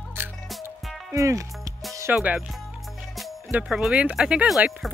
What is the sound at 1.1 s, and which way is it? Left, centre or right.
Speech, right.